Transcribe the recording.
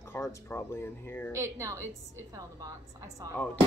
Card's probably in here. It fell in the box. I saw it. Oh,